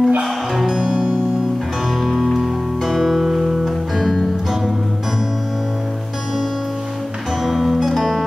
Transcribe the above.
(no speech)